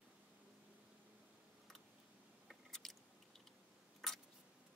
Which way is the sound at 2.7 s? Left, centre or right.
Centre.